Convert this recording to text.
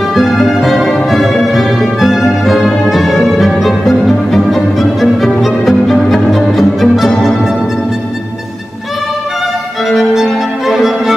(no speech)